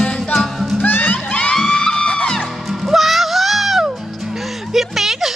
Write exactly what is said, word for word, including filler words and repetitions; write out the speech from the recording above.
ว้าว พี่ติ๊ก